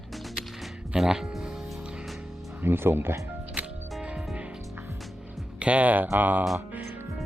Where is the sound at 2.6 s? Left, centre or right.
Right.